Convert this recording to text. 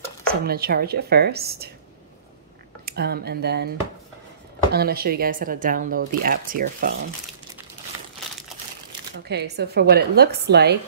So I'm going to charge it first, and then I'm going to show you guys how to download the app to your phone. Okay, so for what it looks like,